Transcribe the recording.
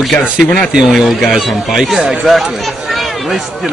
Guys. See, we're not the only old guys on bikes. Yeah, exactly. At least, you